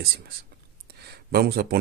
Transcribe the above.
Décimas. Vamos a poner